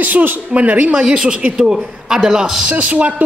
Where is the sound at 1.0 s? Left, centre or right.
Centre.